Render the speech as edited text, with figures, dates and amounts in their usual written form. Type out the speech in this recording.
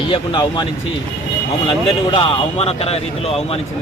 ఇయ్యకుండా అవమానించి మమ్మల్ని అందరినీ కూడా అవమానకర రీతిలో అవమానించింది.